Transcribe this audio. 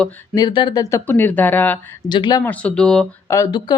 ನಿರ್ಧಾರದಲ್ಲಿ ತಪ್ಪು ನಿರ್ಧಾರ, ಜಗಳ ಮಾಡಿಸೋದು, ದುಃಖ.